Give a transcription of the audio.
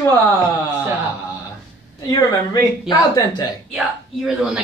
Konnichiwa! You remember me? Yeah. Al dente. Yeah, you're the one that